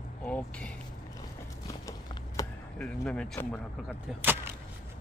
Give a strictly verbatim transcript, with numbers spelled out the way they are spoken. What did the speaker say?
오케이. 이 정도면 충분할 것 같아요.